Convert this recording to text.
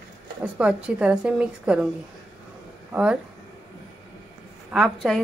इसको अच्छी तरह से मिक्स करूँगी। और आप चाहे।